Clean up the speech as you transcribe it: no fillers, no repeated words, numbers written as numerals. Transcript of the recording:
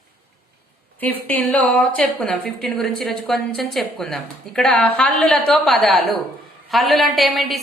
15లో చెప్పుకుందాం. 15 గురించి ఈరోజు కొంచెం చెప్పుకుందాం. ఇక్కడ హల్లులతో పదాలు. హల్లులు అంటే ఏమేంటి?